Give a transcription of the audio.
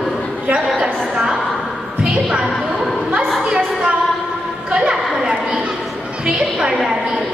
रंग आसता, प्रेमांतू मस्ती आसता. कलाक म्हळ्यार प्रेम म्हळ्यार.